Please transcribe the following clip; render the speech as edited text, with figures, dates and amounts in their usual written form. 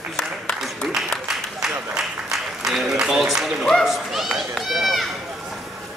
As a group. And we're going to call it some other numbers.